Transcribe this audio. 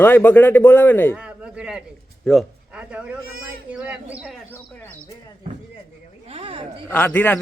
હા, એ બગડાટી બોલાવે ને ઈ. હા, બગડાટી. જો. આ તો હવે અમારી એવા બિચારા છોકરાને ભેળાથી ધીરે ધીરે. આ ધીરા.